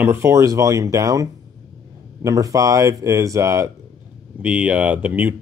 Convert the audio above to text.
Number 4 is volume down. Number 5 is the mute.